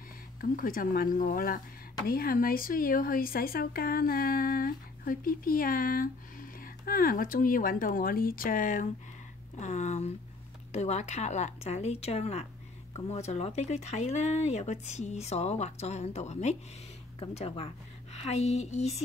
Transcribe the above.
咁佢就問我啦，你係咪需要去洗手間啊？去 pee pee 啊？啊！我終於揾到我呢張對話卡啦，就係呢張啦。咁我就攞俾佢睇啦，有個廁所畫咗喺度，係咪？咁就話係意思。